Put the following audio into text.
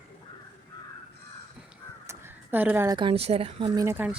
വേറൊരാളെ കാണിച്ചു തരാം, മമ്മീനെ കാണിച്ചു.